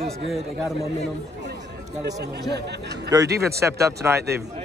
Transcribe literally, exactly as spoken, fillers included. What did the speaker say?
It was good. They got a momentum. Got us some momentum. You know, your defense stepped up tonight. They've